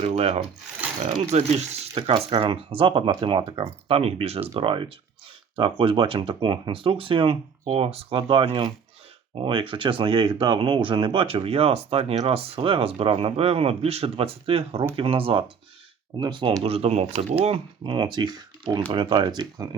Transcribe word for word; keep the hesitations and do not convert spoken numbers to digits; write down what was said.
Лего. Е, Ну, це більш така, скажімо, западна тематика, там їх більше збирають. Так, ось бачимо таку інструкцію по складанню. О, якщо чесно, я їх давно вже не бачив. Я останній раз Лего збирав, напевно, більше двадцяти років назад. Одним словом, дуже давно це було. Ну, от їх пам'ятаю ці.